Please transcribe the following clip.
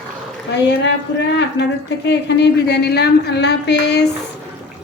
ভাইয়ারা, আপুরা, আপনাদের থেকে এখানেই বিদায় নিলাম। আল্লাহ হাফেজ।